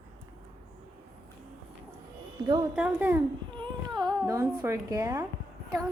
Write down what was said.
Go, tell them. Don't forget. Don't.